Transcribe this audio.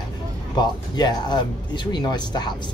But yeah, it's really nice to have.